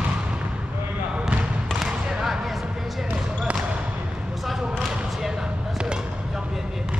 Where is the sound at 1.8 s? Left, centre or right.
Centre.